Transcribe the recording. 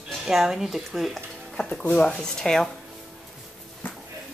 Yeah, we need to cut the glue off his tail.